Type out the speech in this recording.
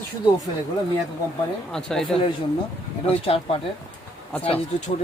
শুধু ওফেল, এগুলো মিয়াকো কোম্পানির। আচ্ছা, এটা ওফেলের জন্য। এটা ওই 4 পার্টের। আচ্ছা। সাইজ একটু ছোট।